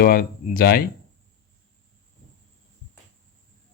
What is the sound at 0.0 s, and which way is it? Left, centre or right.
Speech, left.